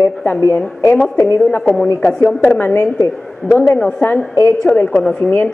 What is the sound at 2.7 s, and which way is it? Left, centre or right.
Speech, left.